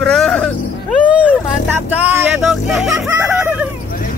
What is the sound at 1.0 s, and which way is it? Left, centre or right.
Music, centre.